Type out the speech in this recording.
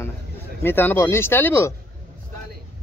Metani bor. Nechtalik bu?